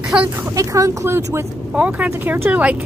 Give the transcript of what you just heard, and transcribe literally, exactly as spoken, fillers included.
It concludes with all kinds of characters like.